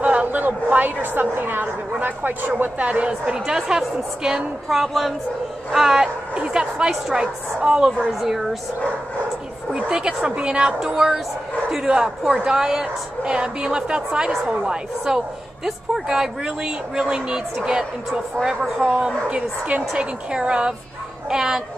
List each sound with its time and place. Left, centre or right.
0.0 s a sound: right
1.0 s speech: right
2.8 s a woman's voice: right
8.2 s speech: centre
9.8 s a woman's voice: centre